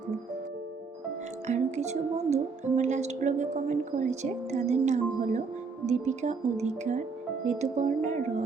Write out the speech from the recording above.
আরও কিছু বন্ধু আমার লাস্ট ব্লগে কমেন্ট করেছে, তাদের নাম হলো দীপিকা অধিকার, ঋতুপর্ণা রয়।